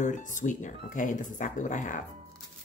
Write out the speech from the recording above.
Sweetener, okay? That's exactly what I have.